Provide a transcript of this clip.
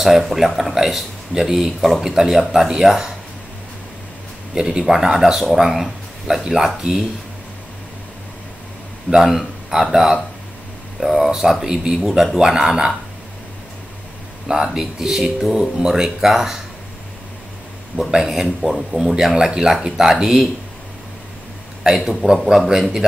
Saya perlihatkan guys. Jadi kalau kita lihat tadi ya, jadi di mana ada seorang laki-laki dan ada satu ibu-ibu dan dua anak-anak. Nah, di situ mereka bermain handphone. Kemudian laki-laki tadi itu pura-pura berhenti.